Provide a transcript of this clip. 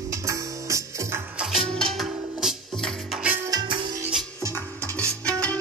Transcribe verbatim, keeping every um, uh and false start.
(no speech)